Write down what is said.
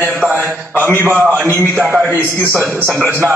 जाता है। अमीबा अनियमित आकार की, इसकी संरचना।